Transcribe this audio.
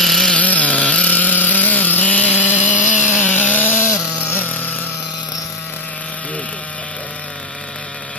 (no speech)